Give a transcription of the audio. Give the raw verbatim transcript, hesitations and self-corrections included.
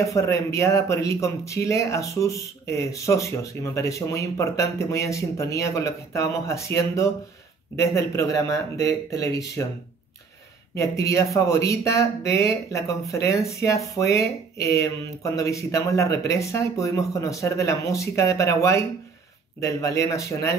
Fue reenviada por el ICOM Chile a sus eh, socios y me pareció muy importante, muy en sintonía con lo que estábamos haciendo desde el programa de televisión. Mi actividad favorita de la conferencia fue eh, cuando visitamos la represa y pudimos conocer de la música de Paraguay, del Ballet Nacional.